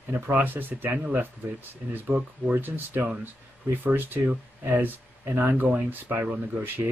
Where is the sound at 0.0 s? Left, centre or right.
Right.